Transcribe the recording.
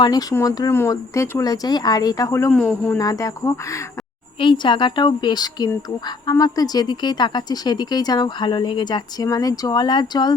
অনেক সমুদ্রের মধ্যে চলে যাই। আর এটা হলো মোহনা। দেখো এই জায়গাটাও বেশ, কিন্তু আমার তো যেদিকেই তাকাচ্ছি সেদিকেই যেন ভালো লেগে যাচ্ছে, মানে জল আর জল।